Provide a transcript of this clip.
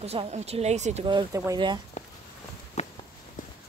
Because I'm too lazy to go all the way there.